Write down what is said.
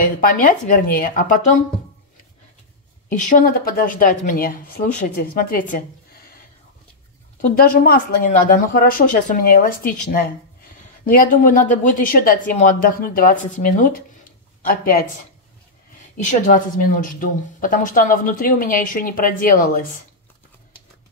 Помять, вернее, а потом еще надо подождать мне. Слушайте, смотрите. Тут даже масла не надо, оно хорошо сейчас у меня эластичное. Но я думаю, надо будет еще дать ему отдохнуть 20 минут. Опять. Еще 20 минут жду, потому что оно внутри у меня еще не проделалось.